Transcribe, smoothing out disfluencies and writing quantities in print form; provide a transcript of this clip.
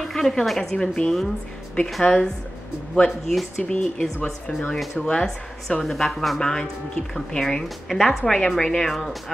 I kind of feel like as human beings, because what used to be is what's familiar to us. So in the back of our minds, we keep comparing. And that's where I am right now.